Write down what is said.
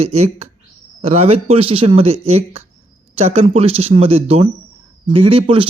1, Ravet police स्टेशनमध्ये 1, Chakan police स्टेशनमध्ये 2, Nigdi police.